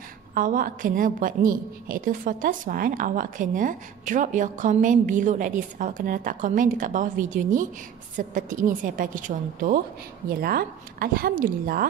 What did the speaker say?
Awak kena buat ni, iaitu for task 1, awak kena drop your comment below like this. Awak kena letak komen dekat bawah video ni seperti ini. Saya bagi contoh, ialah Alhamdulillah.